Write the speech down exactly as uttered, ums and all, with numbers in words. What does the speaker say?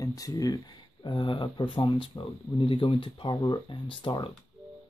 Into uh, performance mode. We need to go into power and startup.